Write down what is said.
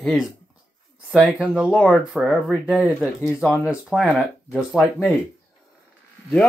He's thanking the Lord for every day that he's on this planet, just like me. The